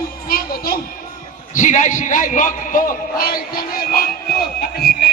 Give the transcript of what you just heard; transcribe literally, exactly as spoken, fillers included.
স্বাগতম। শিরায় শিরায় রক্ত। ভাইজানের রক্ত। শিরায়।